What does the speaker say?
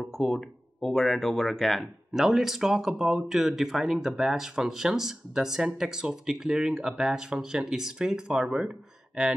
Code over and over again. Now let's talk about defining the bash functions. The syntax of declaring a bash function is straightforward, and